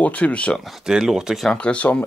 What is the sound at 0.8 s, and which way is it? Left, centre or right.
Speech, centre.